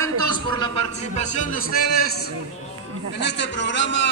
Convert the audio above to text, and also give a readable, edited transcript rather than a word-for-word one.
Por la participación de ustedes en este programa.